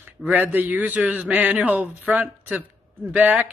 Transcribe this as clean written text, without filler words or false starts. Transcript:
Read the user's manual front to back.